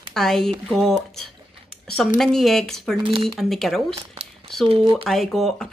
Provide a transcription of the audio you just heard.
I got some mini eggs for me and the girls. So I got a